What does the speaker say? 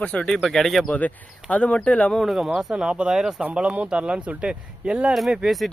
சொல்லிட்டு இப்போ கிடைக்க போகுது. அது மட்டும் இல்லாமல் உனக்கு மாதம் 40,000 சம்பளமும் தரலான்னு சொல்லிட்டு எல்லாருமே பேசிட்டு.